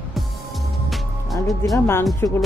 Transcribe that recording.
আলু দিলাম, মাংসগুলো।